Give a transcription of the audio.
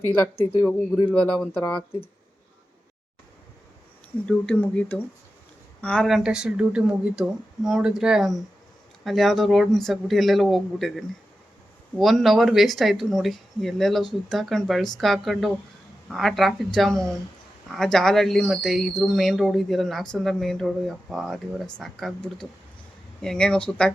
Feel ಆಗ್ತಿತ್ತು. ಇವಾಗ ಉಗುರಿಲ್ವಲ್ಲ, ಒಂಥರ ಆಗ್ತಿದೆ. ಡ್ಯೂಟಿ ಮುಗೀತು. 6 ಗಂಟೆ ಅಷ್ಟರಲ್ಲಿ ಡ್ಯೂಟಿ ಮುಗೀತು. ನೋಡಿದ್ರೆ ಅಲ್ಲಿ ಯಾವುದೋ ರೋಡ್ ಮಿಸ್ ಆಗ್ಬಿಟ್ಟು ಎಲ್ಲೆಲ್ಲೋ ಹೋಗ್ಬಿಟ್ಟಿದ್ದೀನಿ. 1 ಅವರ್ ವೇಸ್ಟ್ ಆಯಿತು ನೋಡಿ. ಎಲ್ಲೆಲ್ಲೋ ಸುತ್ತಾಕೊಂಡು ಬಳಸ್ಕಾಕೊಂಡು ಆ ಟ್ರಾಫಿಕ್ ಜಾಮು, ಆ ಜಾಲಹಳ್ಳಿ ಮತ್ತು ಇದ್ರ ಮೇನ್ ರೋಡ್ ಇದೆಯಲ್ಲ, ನಾಗಸಂದ್ರ ಮೇನ್ ರೋಡು, ಯಪ್ಪ ದೇವರ, ಸಾಕಾಗ್ಬಿಡ್ತು. ಹೆಂಗೆಂಗೋ ಸುತ್ತಾಕಿ.